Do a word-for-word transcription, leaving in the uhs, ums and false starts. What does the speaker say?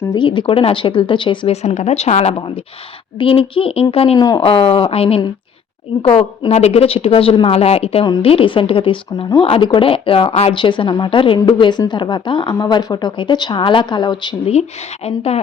ఇది కూడా నా చేతులతో చేసి వేశాను కదా, చాలా బాగుంది. దీనికి ఇంకా నేను I mean ఇంకో నా దగ్గర చిట్టుగాజుల మాల అయితే ఉంది, రీసెంట్గా తీసుకున్నాను. అది కూడా యాడ్ చేశాను అనమాట. రెండు వేసిన తర్వాత అమ్మవారి ఫోటోకి అయితే చాలా కళ వచ్చింది. ఎంత.